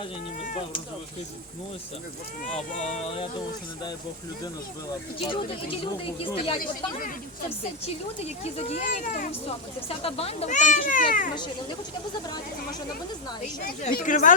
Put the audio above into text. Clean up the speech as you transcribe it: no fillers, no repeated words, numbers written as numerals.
Ніби два грузовики зіткнулися, а я думав, що не дай Бог людину збила. І ті люди, які стоять отам, це все ті люди, які задіяні в тому всьому. Це вся та банда, от там ті, що стоять машини. Вони хочуть або забрати цю машину, або не знаю що. Відкривали.